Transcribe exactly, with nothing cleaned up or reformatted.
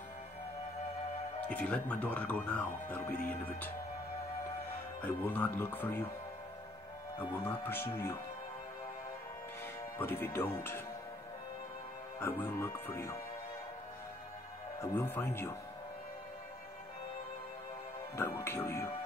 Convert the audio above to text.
If you let my daughter go now, that'll be the end of it. I will not look for you. I will not pursue you. But if you don't, I will look for you. I will find you. And I will kill you.